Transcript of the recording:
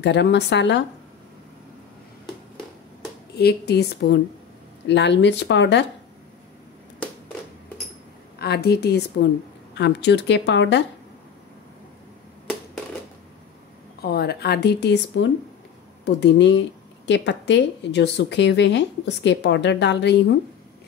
गरम मसाला, 1 टीस्पून लाल मिर्च पाउडर, आधी टीस्पून आमचूर के पाउडर और आधी टीस्पून पुदीने के पत्ते जो सूखे हुए हैं उसके पाउडर डाल रही हूँ।